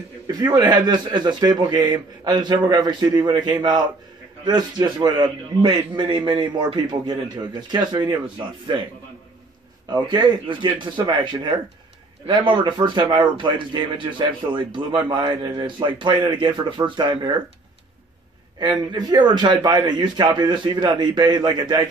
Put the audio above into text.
If you would have had this as a staple game on the TurboGrafx CD when it came out, this just would have made many, many more people get into it, because Castlevania was a thing. Okay, let's get into some action here. And I remember the first time I ever played this game, it just absolutely blew my mind, and it's like playing it again for the first time here. And if you ever tried buying a used copy of this, even on eBay, like a decade